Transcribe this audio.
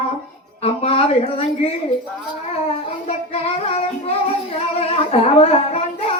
அம்மா வீரதங்கி அந்த காலம்.